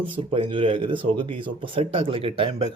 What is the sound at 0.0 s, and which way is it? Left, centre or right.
Speech, right.